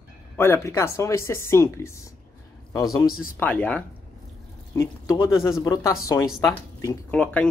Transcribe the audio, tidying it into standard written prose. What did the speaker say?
Olha, a aplicação vai ser simples. Nós vamos espalhar em todas as brotações, tá? Tem que colocar em